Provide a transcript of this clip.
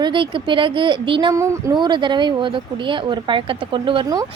தொழுகைக்கு பிறகு தினமும் 100 தடவை ஓதக்கூடிய ஒரு பழக்கத்தை கொண்டு வரணும்.